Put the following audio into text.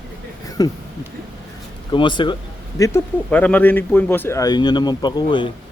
Kumusta ko? Dito po, para marinig po yung boses. Ayaw nyo naman pa ko eh.